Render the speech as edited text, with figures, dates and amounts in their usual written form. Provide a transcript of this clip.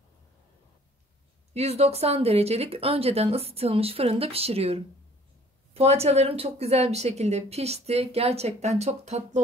190 derecelik önceden ısıtılmış fırında pişiriyorum. Poğaçalarım çok güzel bir şekilde pişti. Gerçekten çok tatlı.